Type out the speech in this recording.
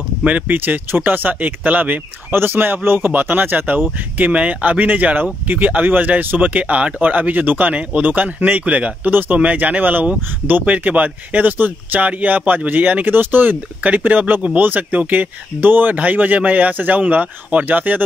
मेरे पीछे छोटा सा एक तालाब है और दोस्तों मैं आप लोगों को बताना चाहता हूँ कि मैं अभी नहीं जा रहा हूँ क्योंकि अभी बज रहा है सुबह के 8 और अभी जो दुकान है वो दुकान नहीं खुलेगा। तो दोस्तों मैं जाने वाला हूँ दोपहर के बाद, या दोस्तों 4 या 5 बजे, यानी कि दोस्तों करीब करीब आप लोग बोल सकते हो कि 2-2:30 बजे मैं यहाँ से जाऊँगा और जाते जाते।